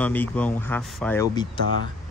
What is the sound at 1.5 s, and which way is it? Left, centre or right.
Speech, right.